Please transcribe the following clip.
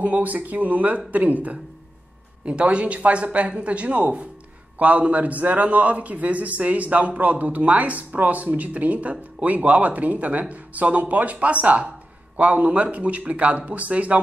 Formou-se aqui o número 30. Então a gente faz a pergunta de novo. Qual é o número de 0 a 9 que vezes 6 dá um produto mais próximo de 30, ou igual a 30, né? Só não pode passar. Qual é o número que multiplicado por 6 dá um